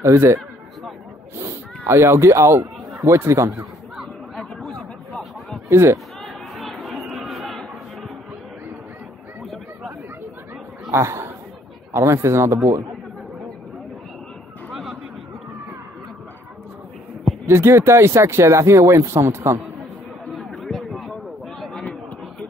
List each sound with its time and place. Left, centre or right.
0.0 s speech: right
1.4 s speech: right
3.9 s chatter: centre
4.6 s a sound: centre
5.7 s speech: right
6.5 s chatter: centre
10.9 s a man's voice: right
14.7 s a sound: centre
17.5 s speech: right
20.3 s a sound: centre